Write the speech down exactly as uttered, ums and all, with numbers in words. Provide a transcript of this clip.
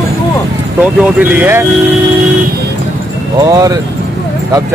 टोपी वोपी ली है और अब।